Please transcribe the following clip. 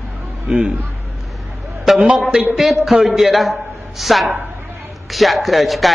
ទៅមុខតិចទៀតឃើញទៀតណាសត្វខ្យឆ្កែ។